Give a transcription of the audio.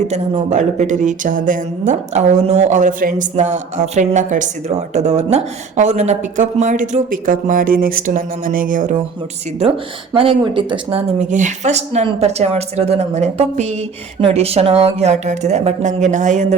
ನಾನು ಬಾಳುಪೇಟೆ ರೀಚ್ ಆದೆ ಅಂದ ಅವನು ಅವರ ಫ್ರೆಂಡ್ನ ಕಳಿಸಿದ್ರು ಆಟೋದವ್ರನ್ನ. ಅವ್ರು ನನ್ನ ಪಿಕಪ್ ಮಾಡಿದರು. ಪಿಕಪ್ ಮಾಡಿ ನೆಕ್ಸ್ಟು ನನ್ನ ಮನೆಗೆ ಅವರು ಮುಟ್ಟಿಸಿದ್ರು. ಮನೆಗೆ ಮುಟ್ಟಿದ ತಕ್ಷಣ ನಿಮಗೆ ಫಸ್ಟ್ ನಾನು ಪರಿಚಯ ಮಾಡಿಸಿರೋದು ನಮ್ಮ ಮನೆ ಪಪ್ಪಿ. ನೋಡಿ, ಎಷ್ಟ್ ಚೆನ್ನಾಗಿ ಆಟ ಆಡ್ತಿದೆ. ಬಟ್ ನನಗೆ ನಾಯಿ ಅಂದರೆ.